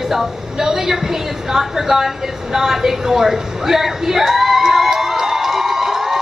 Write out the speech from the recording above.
Yourself. Know that your pain is not forgotten, it is not ignored. We are here. We are.